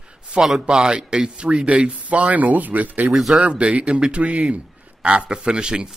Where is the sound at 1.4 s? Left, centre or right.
Right.